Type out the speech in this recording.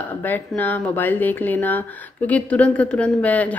बैठना, मोबाइल देख लेना, क्योंकि तुरंत का तुरंत मैं।